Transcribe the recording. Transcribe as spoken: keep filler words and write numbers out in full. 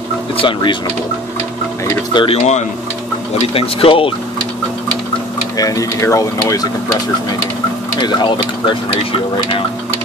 It's unreasonable. Negative thirty-one. Bloody thing's cold. And you can hear all the noise the compressor's making. There's a hell of a compression ratio right now.